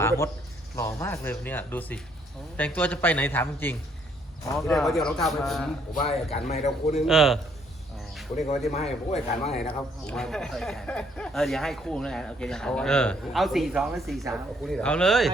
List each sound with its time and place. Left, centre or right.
0.0 s speech: centre
5.9 s speech: left
7.1 s speech: centre
8.7 s speech: left
10.1 s speech: centre